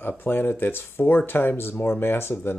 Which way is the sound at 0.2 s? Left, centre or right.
Left.